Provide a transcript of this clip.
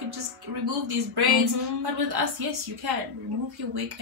Just remove these braids. But with us, yes, you can remove your wig.